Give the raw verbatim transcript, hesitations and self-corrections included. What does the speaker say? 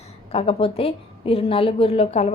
కాకపోతే వీరు నలుగురిలో కలవ.